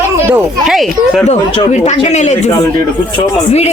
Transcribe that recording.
దో హే దో, వీడు తగ్గనే లేదు చూడు. కూర్చో. వీడు.